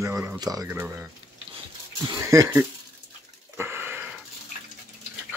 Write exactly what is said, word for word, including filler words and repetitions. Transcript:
Know what I'm talking about.